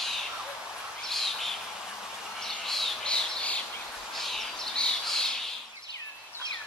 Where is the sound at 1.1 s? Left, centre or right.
Centre.